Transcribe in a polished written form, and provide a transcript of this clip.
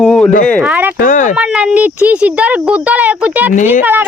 ఆడ నంది తీసి ఇద్దరు గుద్దలు ఎక్కుతే.